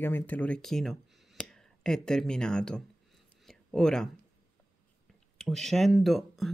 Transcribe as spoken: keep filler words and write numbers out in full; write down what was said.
Praticamente l'orecchino è terminato. Ora, uscendo